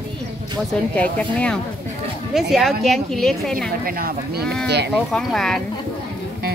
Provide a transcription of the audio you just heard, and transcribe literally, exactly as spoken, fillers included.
บ่สนใจจักแนวหรือสิเอาแกงขี้เหล็กใส่หนัง มันไปนอบักมีมันแกะ โอ้ของหวาน